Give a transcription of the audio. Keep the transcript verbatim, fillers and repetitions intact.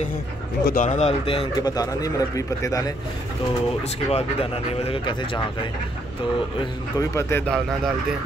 हैं, इनको दाना डालते हैं, इनके पास दाना नहीं, मतलब भी पत्ते डालें तो इसके बाद भी दाना नहीं, मतलब कैसे झाँक रहे हैं, तो इनको भी पत्ते डालना डालते हैं।